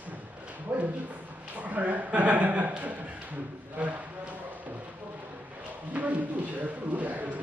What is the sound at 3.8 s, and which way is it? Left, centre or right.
Speech, right.